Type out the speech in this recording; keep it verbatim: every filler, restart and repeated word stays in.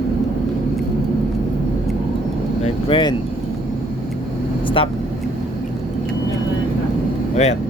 My friend. Stop. Where?